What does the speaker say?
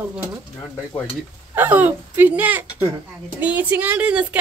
ഞാൻ ഉണ്ടാക്കി കൊഴങ്ങി. ഓ, പിന്നെ നീച്ചിങ്ങാണ്ട്.